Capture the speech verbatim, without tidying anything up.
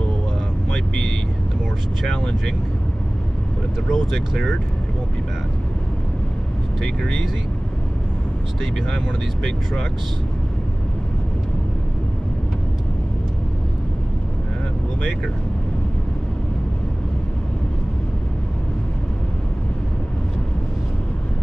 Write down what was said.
Uh, might be the most challenging, but if the roads are cleared, it won't be bad. So take her easy. Stay behind one of these big trucks, and we'll make her.